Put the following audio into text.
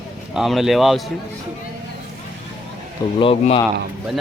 હમણાં લેવા આવશે, તો બ્લોગમાં બના.